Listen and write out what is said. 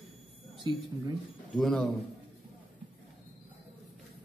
See, some drink. Do another one.